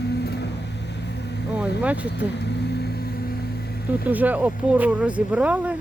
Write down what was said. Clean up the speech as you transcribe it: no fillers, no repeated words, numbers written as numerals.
Ось, бачите, тут уже опору розібрали.